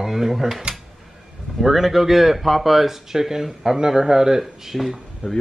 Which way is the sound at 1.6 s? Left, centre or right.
Centre.